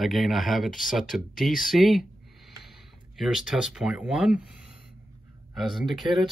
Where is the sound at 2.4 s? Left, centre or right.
Left.